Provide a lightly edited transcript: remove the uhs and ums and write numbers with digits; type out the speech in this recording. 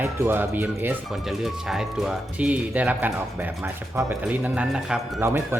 ตัว BMS ควรจะเลือกใช้ตัวที่ได้รับการออกแบบมาเฉพาะแบตเตอรี่นั้นๆนะครับ เราไม่ควร